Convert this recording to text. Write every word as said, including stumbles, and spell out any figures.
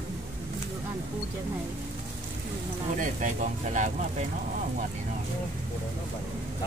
อยู่อ่านปูเขียนให้ ผู้ได้ไปกองสลากมาไปเนาะงวดนี้เนาะ